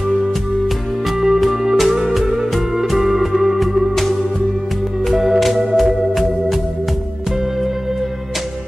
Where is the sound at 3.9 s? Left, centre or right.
Centre.